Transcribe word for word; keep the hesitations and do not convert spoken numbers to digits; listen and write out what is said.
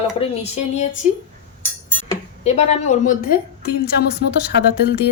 ভালো করে মিশিয়ে নিয়েছি। এবার আমি ওর মধ্যে তিন চামচ মতো সাদা তেল দিয়ে।